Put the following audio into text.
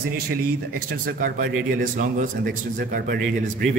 Initially, the extensor carpi radialis longus and the extensor carpi radialis brevis.